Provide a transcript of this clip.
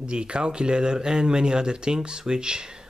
the calculator and many other things which